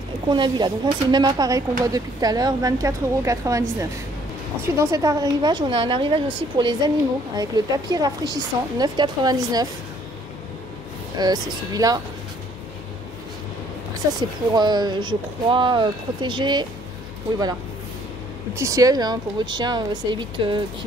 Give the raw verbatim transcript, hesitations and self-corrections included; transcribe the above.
Qu'on a vu là. Donc là, c'est le même appareil qu'on voit depuis tout à l'heure, vingt-quatre euros quatre-vingt-dix-neuf. Ensuite, dans cet arrivage, on a un arrivage aussi pour les animaux avec le tapis rafraîchissant, neuf quatre-vingt-dix-neuf. Euh, c'est celui-là. Ça, c'est pour, euh, je crois, euh, protéger. Oui, voilà. Le petit siège, hein, pour votre chien, euh, ça évite euh, qu'il